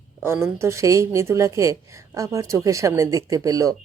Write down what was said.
অনন্ত সেই মৃদুলাকে আবার চোখের সামনে দেখতে পেল।